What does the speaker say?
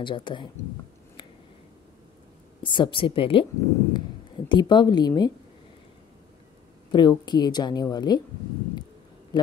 जाता है। सबसे पहले दीपावली में प्रयोग किए जाने वाले।